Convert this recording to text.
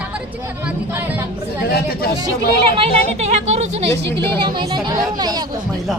सगळ्यात जास्त शिकलेल्या महिलांनी तर ह्या करूच नाही. शिकलेल्या महिलांनी करू नाही या गोष्टी. महिला.